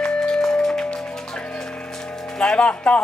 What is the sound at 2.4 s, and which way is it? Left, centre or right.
Speech, left.